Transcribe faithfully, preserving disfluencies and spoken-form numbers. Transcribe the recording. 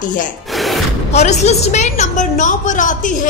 है। और इस लिस्ट में नंबर नौ पर आती है।